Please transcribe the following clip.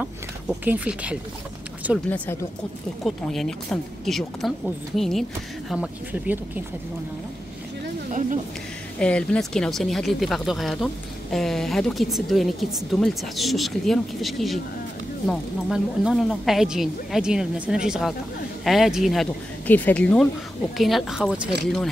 وكاين في الكحل. عرفتوا البنات هادو coton، يعني قطن، كيجيو قطن وزوينين. هما كاين في الأبيض وكاين في هذا اللون هذا. البنات كاين عاوتاني هاد les débardeurs هادو، هادو كيتسدوا، يعني كيتسدوا من التحت. شفتوا الشكل ديالهم كيفاش كيجي؟ Non normalement non non non، عاديين عاديين البنات، أنا مشيت غلطه، عاديين هادو. كاين في هاد اللون وكاين الأخوات في هاد اللون.